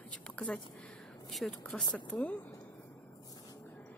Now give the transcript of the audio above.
Хочу показать всю эту красоту.